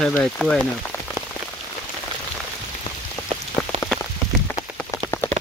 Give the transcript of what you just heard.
ใช้ใบกล้วยนะครับ